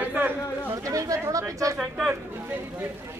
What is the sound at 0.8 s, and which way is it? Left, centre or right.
Speech, right.